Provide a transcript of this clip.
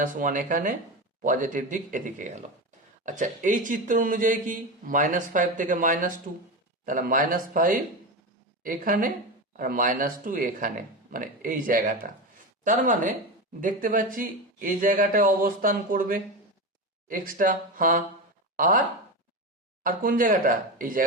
-1 এখানে, পজিটিভ দিক এদিকে গেল। আচ্ছা, এই চিত্র অনুযায়ী কি -5 থেকে -2, তাহলে -5 এখানে আর -2 এখানে, মানে এই জায়গাটা। তার মানে দেখতে পাচ্ছি এই জায়গাটায় অবস্থান করবে এক্সটা। হ্যাঁ, আর কোন জায়গাটা? এই জায়গা।